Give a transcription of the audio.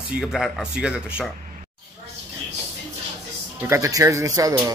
See you guys at the shop. We got the chairs inside the